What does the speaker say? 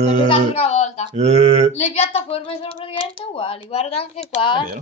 Ho giocato una volta. Le piattaforme sono praticamente uguali. Guarda anche qua. È vero.